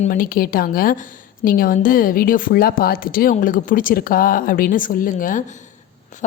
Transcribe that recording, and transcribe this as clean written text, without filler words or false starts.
பண்ணி கேட்டாங்க. நீங்கள் வந்து வீடியோ ஃபுல்லாக பார்த்துட்டு உங்களுக்கு பிடிச்சிருக்கா அப்படின்னு சொல்லுங்கள்.